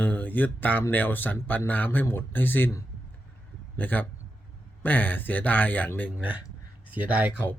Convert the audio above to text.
ยึดตามแนวสันปันน้ำให้หมดให้สิ้น นะครับ แม่เสียดายอย่างหนึ่งนะเสียดายเขา